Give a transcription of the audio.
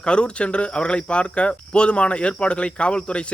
கரூர் சென்று அவர்களை பார்க்க போதுமான ஏற்பாடுகளை காவல்துறை.